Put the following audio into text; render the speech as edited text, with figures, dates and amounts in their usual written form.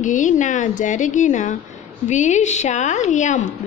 జరిగిన విషయం.